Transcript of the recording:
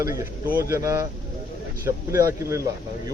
ಎಷ್ಟೋ ಜನ ಚಪ್ಪಲಿ ಹಾಕಿರ್ಲಿಲ್ಲ. ನಾವು.